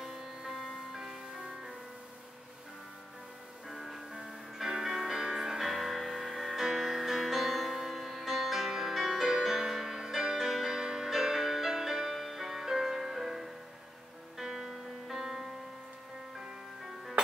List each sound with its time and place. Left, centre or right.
0.0 s music: centre
3.6 s music: centre